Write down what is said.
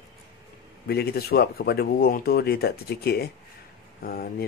Bila kita suap kepada burung tu, dia tak tercekik. Ni.